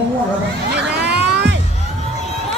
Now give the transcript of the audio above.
ม่วงแล้ว ไม่ได้